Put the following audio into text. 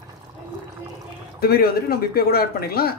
கொத்தமல்லி வந்துட்டு நம்ம இப்போ கூட ஆட் பண்ணிக்கலாம்.